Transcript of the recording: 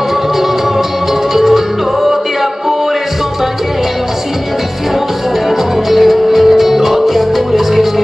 No te apures, compañero, si me destrozo la boca. No te apures, que es que